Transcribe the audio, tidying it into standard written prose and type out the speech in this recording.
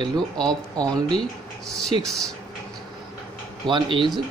Value of only 6. One is